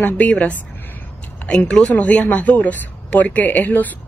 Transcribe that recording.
Vibras, incluso en los días más duros, porque es los